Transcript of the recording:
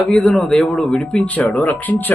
దావీదును దేవుడు విడిపించాడు, రక్షించాడు.